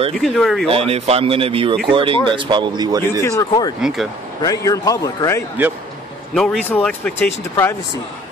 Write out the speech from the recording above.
You can do whatever you want. And if I'm going to be recording, that's probably what it is. You can record. Okay. Right? You're in public, right? Yep. No reasonable expectation to privacy.